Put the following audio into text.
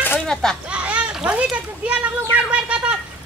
ओइमे त। घोंघी जे दिया लगलो मार मार के त।